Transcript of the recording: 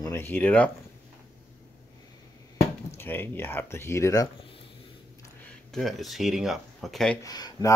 I'm going to heat it up. Okay, you have to heat it up. Good, it's heating up. Okay, now.